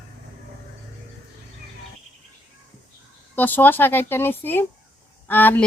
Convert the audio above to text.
তো শসা কাইটা নিছি আর।